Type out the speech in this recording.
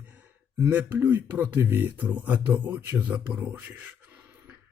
Не плюй проти вітру, а то очі запорошиш.